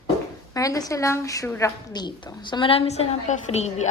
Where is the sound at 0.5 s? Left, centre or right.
Centre.